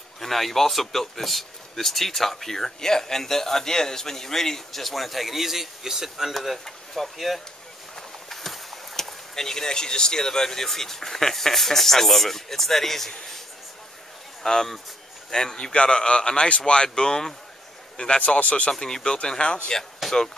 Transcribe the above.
And now you've also built this T-top here. Yeah, and the idea is when you really just want to take it easy, you sit under the top here, and you can actually just steer the boat with your feet. I love it. It's that easy. And you've got a nice wide boom, and that's also something you built in-house? Yeah. So